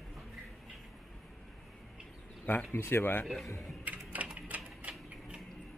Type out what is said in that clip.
Pak, misi ya, Pak. Ya.